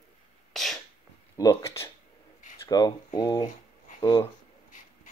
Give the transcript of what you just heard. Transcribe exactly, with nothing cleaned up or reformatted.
T, looked. Let's go. U, U.